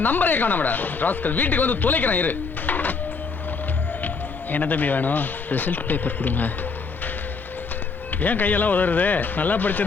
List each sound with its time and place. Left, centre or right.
0.0 s speech: left
4.5 s speech: left
8.2 s speech: left